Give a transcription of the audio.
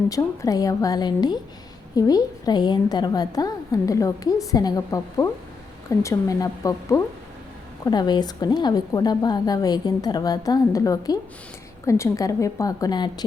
కొంచెం ఫ్రై అవ్వాలండి. ఇవి ఫ్రై అయిన తర్వాత అందులోకి శనగపప్పు, కొంచెం మినప్పప్పు కూడా వేసుకుని అవి కూడా బాగా వేగిన తర్వాత అందులోకి కొంచెం కరివేపాకుని యాడ్.